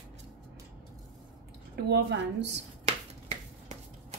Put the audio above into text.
Two of Wands.